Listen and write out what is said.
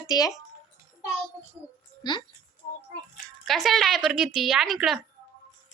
ते हं? कशाला डायपर घेती? या इकडं.